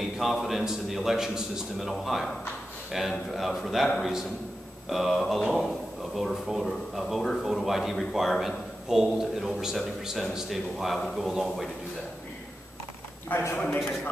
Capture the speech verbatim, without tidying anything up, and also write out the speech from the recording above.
Confidence in the election system in Ohio. And uh, for that reason uh, alone, a voter photo, a voter photo I D requirement polled at over seventy percent in the state of Ohio would go a long way to do that. I would make a